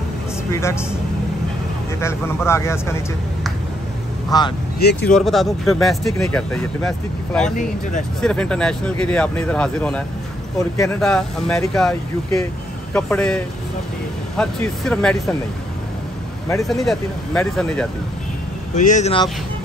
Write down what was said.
स्पीडेक्स, ये telephone number आ गया इसका नीचे। हाँ, ये एक चीज़ और बता दूं, डोमेस्टिक नहीं करते ये, डोमेस्टिक की फ्लाइट सिर्फ इंटरनेशनल के लिए आपने इधर हाजिर होना है। और कनाडा, अमेरिका, यूके, कपड़े, हर चीज़, सिर्फ मेडिसिन नहीं, मेडिसिन नहीं जाती ना, मेडिसिन नहीं जाती। तो ये जनाब।